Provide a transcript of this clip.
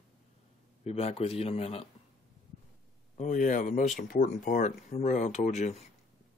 Be back with you in a minute. Oh yeah, the most important part. Remember how I told you